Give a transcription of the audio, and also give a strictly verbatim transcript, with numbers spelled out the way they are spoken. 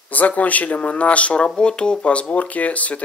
Закончили мы нашу работу по сборке.